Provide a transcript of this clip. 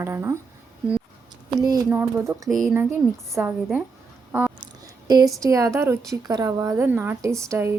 ಮಾಡೋಣ. ಇಲ್ಲಿ ನೋಡ್ಬೋದು, ಕ್ಲೀನಾಗಿ ಮಿಕ್ಸ್ ಆಗಿದೆ. ಟೇಸ್ಟಿಯಾದ, ರುಚಿಕರವಾದ ನಾಟಿ ಸ್ಟೈಲ್.